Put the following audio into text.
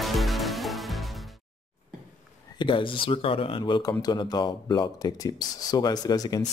Hey guys, this is Ricardo and welcome to another Blog Tech Tips. So guys, as you can